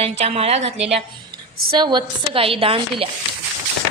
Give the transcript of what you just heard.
माळा घातलेल्या सवत्स गायी दान दिल्या.